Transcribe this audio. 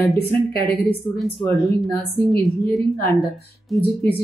Different category students who are doing nursing, engineering and UGPG